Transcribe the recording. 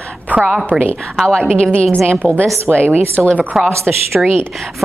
property. I like to give the example this way. We used to live across the street